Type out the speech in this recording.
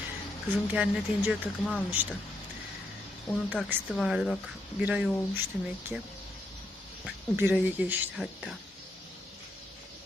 Kızım kendine tencere takımı almıştı. Onun taksiti vardı bak, bir ay olmuş demek ki. Bir ayı geçti hatta.